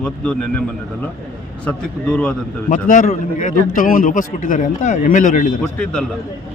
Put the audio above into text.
ಇವತ್ತು ನಿನ್ನೆ ಮೊನ್ನೆದಲ್ಲ, ಸತ್ಯಕ್ಕೆ ದೂರವಾದಂಥ ವಿಚಾರ. ಮತದಾರರು ನಿಮಗೆ ದುಡ್ಡು ತಗೊಂಡು ವಾಪಸ್ ಕೊಟ್ಟಿದ್ದಾರೆ ಅಂತ MLA ಅವರು ಹೇಳಿದ್ದಾರೆ. ಕೊಟ್ಟಿದ್ದಲ್ಲ.